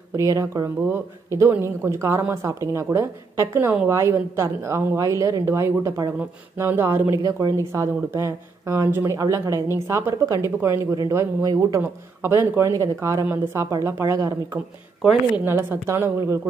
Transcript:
ஒரு எறா குழம்போ ஏதோ நீங்கள் கொஞ்சம் காரமாக சாப்பிட்டீங்கன்னா கூட டக்குன்னு அவங்க வாய் வந்து அவங்க வாயில் 2 வாய் ஊட்ட பழகணும். நான் வந்து 6 மணிக்கு தான் குழந்தைக்கு சாதம் கொடுப்பேன், 5 மணி அப்படிலாம் கிடையாது. நீங்கள் சாப்பிட்றப்ப கண்டிப்பாக குழந்தைக்கு ஒரு 2 வாய் 3 வாய் ஊட்டணும். அப்போ தான் அந்த குழந்தைக்கு அந்த காரம் அந்த சாப்பாடெல்லாம் பழக ஆரம்பிக்கும். குழந்தைங்களுக்கு நல்லா சத்தான உணவுகள்.